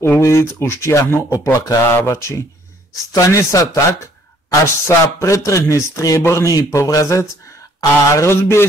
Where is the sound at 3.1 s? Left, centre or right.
Left.